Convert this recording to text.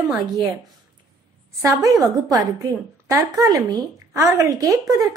ஆகிய சபை வகுப்பாருக்கு தற்காலமே அவர்கள் கேட்பதற்கு.